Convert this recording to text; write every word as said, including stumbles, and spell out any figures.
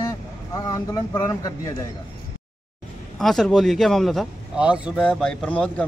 आंदोलन प्रारंभ कर दिया जाएगा। हाँ सर, बोलिए, क्या मामला था? आज सुबह भाई प्रमोद का।